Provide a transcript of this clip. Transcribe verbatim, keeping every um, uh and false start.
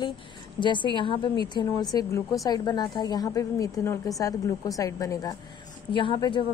जैसे यहाँ पे मीथेनॉल से ग्लूकोसाइड बना था, यहाँ पे भी मीथेनॉल के साथ ग्लूकोसाइड बनेगा। यहाँ पे जब।